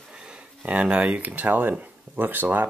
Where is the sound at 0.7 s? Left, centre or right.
Right.